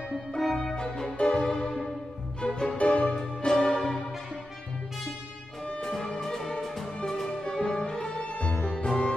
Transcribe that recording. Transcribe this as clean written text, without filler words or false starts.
(no speech)